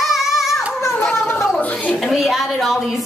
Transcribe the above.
And we added all these.